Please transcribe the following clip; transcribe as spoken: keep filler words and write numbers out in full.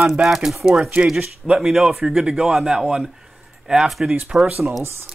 Back and forth. Jay, just let me know if you're good to go on that one after these personals.